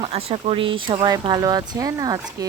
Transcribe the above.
আশা করি সবাই ভালো আছেন। আজকে